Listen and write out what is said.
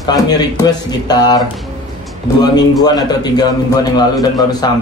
Kami request sekitar 2 mingguan atau 3 mingguan yang lalu dan baru sampai.